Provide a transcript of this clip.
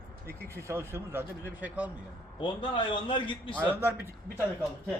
İki kişi çalıştığımız halde bize bir şey kalmıyor yani. Ondan hayvanlar gitmiş zaten. Hayvanlar bir tane kaldı. Tek.